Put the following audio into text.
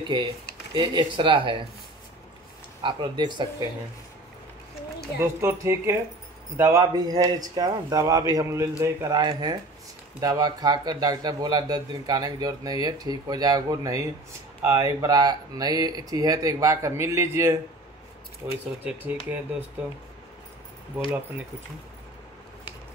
ये एक्सरा है, आप लोग देख सकते हैं दोस्तों। ठीक है, दवा भी है इसका, दवा भी हम लेकर आए हैं। दवा खाकर डॉक्टर बोला 10 दिन का आने की जरूरत नहीं है, ठीक हो जाएगा। नहीं एक बार नहीं अच्छी है तो एक बार का मिल लीजिए। वही सोचे ठीक है दोस्तों, बोलो अपने कुछ।